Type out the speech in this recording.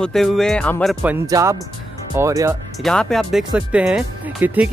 होते हुए अमर पंजाब। और यहाँ पे आप देख सकते हैं कि ठीक।